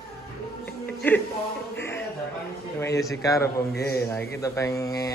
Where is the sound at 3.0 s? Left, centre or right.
Centre.